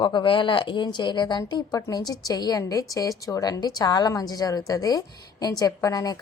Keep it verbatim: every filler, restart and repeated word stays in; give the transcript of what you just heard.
ఒకవేళ ఏం చేయలేదంటే ఇప్పటి నుంచి చెయ్యండి, చేసి చూడండి, చాలా మంచి జరుగుతుంది. నేను చెప్పాననే.